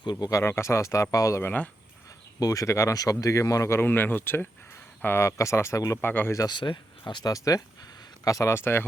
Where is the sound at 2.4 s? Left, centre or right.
Left.